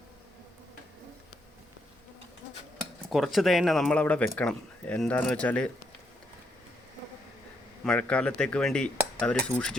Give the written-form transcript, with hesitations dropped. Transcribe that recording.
കുറച്ച് തേന നമ്മളവിടെ വെക്കണം. എന്താണെന്ന് വെച്ചാൽ മഴക്കാലത്തേക്ക് വേണ്ടി അവർ സൂക്ഷിച്ച്.